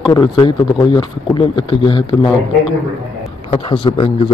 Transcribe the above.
فكر إزاي تتغير في كل الاتجاهات اللي عندك. هتحس بإنجازات.